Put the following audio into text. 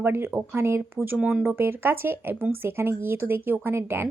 বাড়ির ওখানের পুজো মণ্ডপের কাছে এবং সেখানে গিয়ে তো দেখি ওখানে ড্যান্স।